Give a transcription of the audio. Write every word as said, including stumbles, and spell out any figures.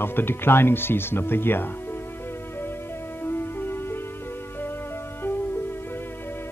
Of the declining season of the year.